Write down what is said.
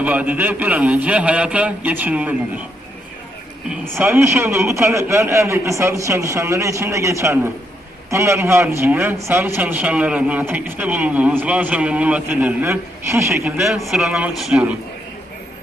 Vadede bir an önce hayata geçirilmelidir. Saymış olduğum bu talepler elbette sağlık çalışanları için de geçerli. Bunların haricinde sağlık çalışanları adına teklifte bulunduğumuz bazı önemli maddeleri de şu şekilde sıralamak istiyorum.